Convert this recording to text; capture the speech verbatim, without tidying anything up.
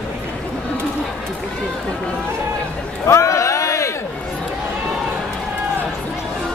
はい。